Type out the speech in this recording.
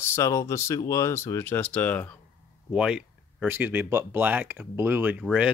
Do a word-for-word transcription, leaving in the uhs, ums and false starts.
Subtle the suit was. It was just a white, or excuse me, but black, blue, and red.